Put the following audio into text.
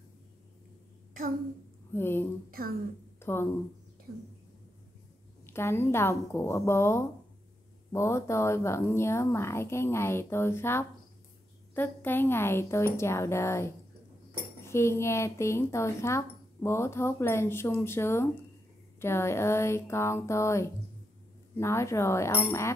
Thân. Huyện Thần. Thuận. Cánh đồng của bố. Bố tôi vẫn nhớ mãi cái ngày tôi khóc, tức cái ngày tôi chào đời. Khi nghe tiếng tôi khóc, bố thốt lên sung sướng: "Trời ơi, con tôi!" Nói rồi ông áp.